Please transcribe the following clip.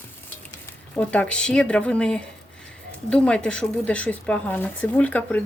Отак щедро, ви не думайте, що буде щось погане. Цибулька.